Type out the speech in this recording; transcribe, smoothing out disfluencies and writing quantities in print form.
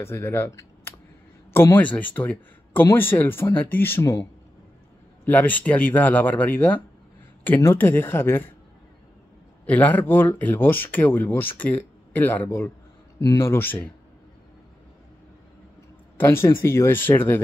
Etcétera. ¿Cómo es la historia? ¿Cómo es el fanatismo, la bestialidad, la barbaridad que no te deja ver el árbol, el bosque o el bosque, el árbol? No lo sé. Tan sencillo es ser de